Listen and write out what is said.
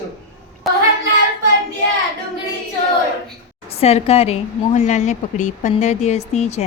મોહનલાલ પંડ્યા ડુંગળી ચોર. સરકારે મોહનલાલને પકડી 15 દિવસની જેલ.